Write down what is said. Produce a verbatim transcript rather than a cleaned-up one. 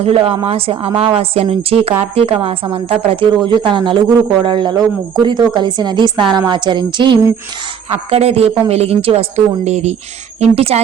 బహుళ అమాస అమావాస్య నుంచి కార్తీక మాసమంతా ప్రతిరోజు తన నలుగురు కోడళ్లలో ముగ్గురితో కలిసి నదీ స్నానమాచరించి అక్కడే దీపం వెలిగించి వస్తూ ఉండేది. ఇంటి.